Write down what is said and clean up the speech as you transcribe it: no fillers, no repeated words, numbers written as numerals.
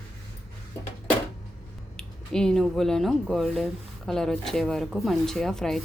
ఈ నువ్వులను golden colour వచ్చే వరకు మంచిగా ఫ్రై.